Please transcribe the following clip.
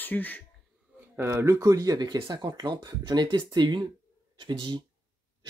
Le colis avec les 50 lampes, j'en ai testé une, je me dis,